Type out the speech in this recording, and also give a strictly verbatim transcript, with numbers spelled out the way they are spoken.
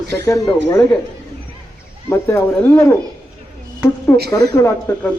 Second ಒಳಗೆ ಮತ್ತೆ ಅವರೆಲ್ಲರೂ ಸುಟ್ಟು ಕರಕಲಾಗ್ತಕ್ಕಂಥ.